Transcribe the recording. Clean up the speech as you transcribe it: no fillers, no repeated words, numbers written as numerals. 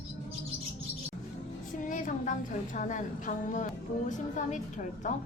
심리상담 절차는 방문, 보호심사 및 결정,